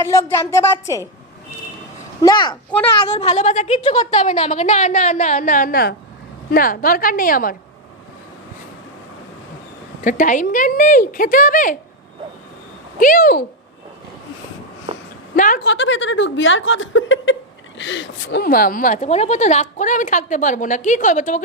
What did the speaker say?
লোক জানতে পারছে না। কোনো আদর ভালোবাসা কিচ্ছু করতে হবে না আমাকে। না না না না না না, দরকার নেই আমার। তো টাইম জ্ঞান নেই, খেতে হবে। কিউ না, আর কত ভেতরে ঢুকবি, আর কত? ও মাম্মা, তোমার উপর তো রাগ করে আমি থাকতে পারবো না, কি করবো তোমাকে?